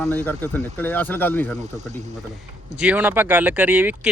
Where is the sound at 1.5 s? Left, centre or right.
Right.